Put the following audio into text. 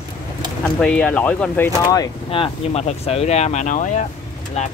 Anh Phi lỗi của anh Phi thôi ha, nhưng mà thực sự ra mà nói á, là.